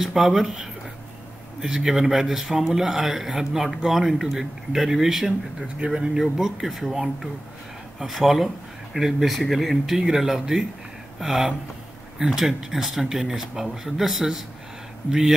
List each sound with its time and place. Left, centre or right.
0.0 s speech: centre
5.8 s speech: right
6.2 s speech: centre